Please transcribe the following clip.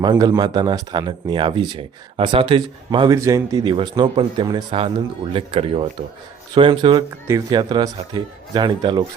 માંગલ માતાના સ્થાનકની આવી છે. આ સાથે જ મહાવીર જયંતિ દિવસનો પણ તેમણે સાનંદ ઉલ્લેખ કર્યો હતો. સ્વયંસેવક તીર્થયાત્રા સાથે જાણીતા લોક.